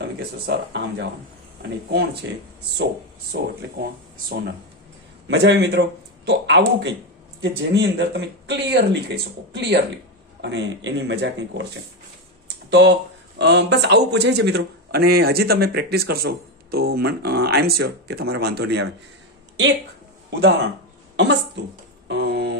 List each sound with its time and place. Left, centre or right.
0.0 s speech: right
3.3 s speech: right
12.6 s speech: right
20.2 s speech: right
21.2 s a sound: right